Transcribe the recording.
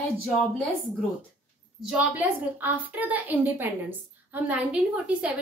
Jobless growth. Jobless growth after the independence. हम 1947।